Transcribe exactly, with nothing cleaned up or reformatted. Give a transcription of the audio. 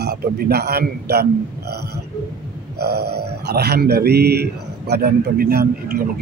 Pembinaan dan uh, uh, arahan dari Badan Pembinaan Ideologi.